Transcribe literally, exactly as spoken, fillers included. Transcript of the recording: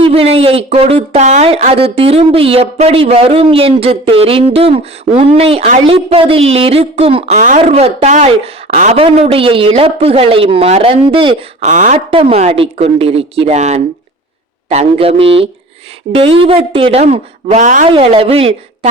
வினையை கொடுத்தால் அது திரும்பி எப்படி வரும் என்று தெரிந்தும் உன்னை அழிப்பதில் இருக்கும் ஆர்வத்தால் அவனுடைய இழப்புகளை மறந்து ஆட்டமாடிக் கொண்டிருக்கிறான். தங்கமே, தெய்வத்திடம் வாயளவில்.